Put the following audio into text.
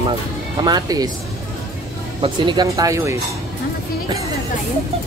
Kamatis. Magsinigang tayo eh. Ah, magsinigang ba tayo?